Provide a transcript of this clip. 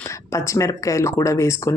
పచ్చిమిరపకాయలు కూడా వేసుకొని.